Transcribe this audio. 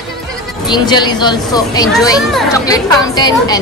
Kinjal is also enjoying chocolate fountain. And